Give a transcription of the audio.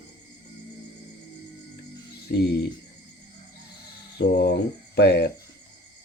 428